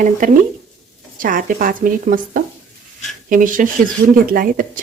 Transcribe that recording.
त्यानंतर मी 4 ते 5 मिनिट मस्त हे मिश्रण शिजवून घेतलं आहे. तर.